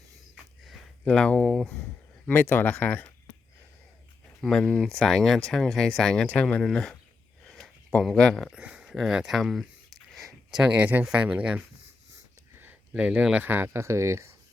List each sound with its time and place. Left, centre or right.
1.0 s speech: centre
2.2 s speech: left
4.4 s speech: centre
7.4 s a sound: centre
8.0 s speech: centre
8.4 s speech: centre
9.0 s a sound: centre
10.6 s speech: centre
12.9 s speech: centre; by 14.3 s right